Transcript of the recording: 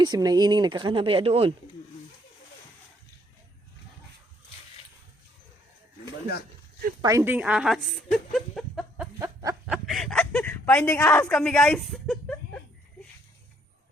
Sim na ining nagkakanabaya doon. Finding ahas. Finding ahas kami, guys.